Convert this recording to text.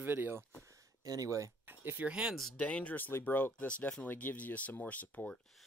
Video. Anyway, if your hand's dangerously broke, this definitely gives you some more support.